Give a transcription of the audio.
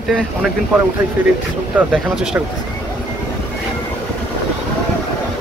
অনেকদিন পরে উঠাই ফেরির স্রোতটা দেখানোর চেষ্টা করতেছি।